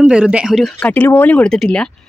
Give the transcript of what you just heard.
വെറുതെ ഒരു കട്ടിൽ പോലും കൊടുത്തിട്ടില്ല.